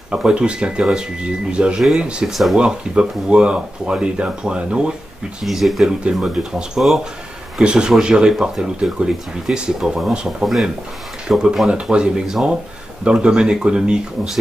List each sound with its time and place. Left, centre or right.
0.1 s speech: centre
2.2 s speech: centre
2.6 s speech: centre
5.4 s speech: centre
6.2 s speech: centre